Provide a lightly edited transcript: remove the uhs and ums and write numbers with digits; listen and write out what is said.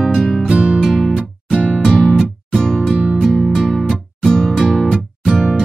(no speech)